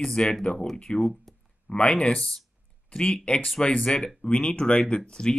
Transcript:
the whole cube minus 3xyz. We need to write the 3